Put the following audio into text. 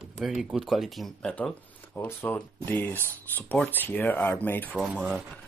Very good quality metal. Also, these supports here are made from